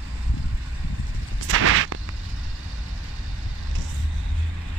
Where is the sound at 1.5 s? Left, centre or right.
Right.